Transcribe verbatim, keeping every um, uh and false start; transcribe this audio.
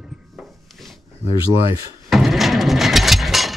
There's life.